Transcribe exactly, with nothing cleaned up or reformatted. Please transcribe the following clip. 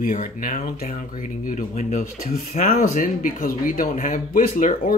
We are now downgrading you to Windows two thousand because we don't have Whistler or